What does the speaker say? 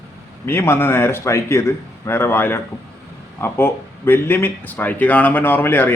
മീൻ വന്ന് നേരെ സ്ട്രൈക്ക് ചെയ്ത് വേറെ വായിലിറക്കും. അപ്പോൾ വലിയ മീൻ സ്ട്രൈക്ക് കാണുമ്പോൾ നോർമലി അറിയാം.